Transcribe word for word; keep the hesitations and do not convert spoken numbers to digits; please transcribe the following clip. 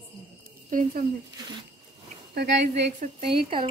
Prince हम देखते हैं। तो गाइस देख सकते हैं ये करवा।